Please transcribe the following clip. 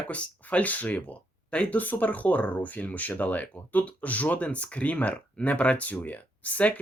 Якось фальшиво. Та й до суперхорору фільму ще далеко. Тут жоден скрімер не працює. Все.